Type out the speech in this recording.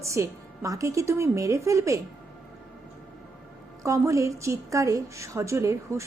হচ্ছে? মাকে কি তুমি মেরে ফেলবে? কমলের চিৎকারে সজলের হুঁশ।